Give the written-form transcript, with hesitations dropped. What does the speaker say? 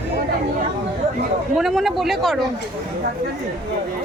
মনে মনে বলে করো।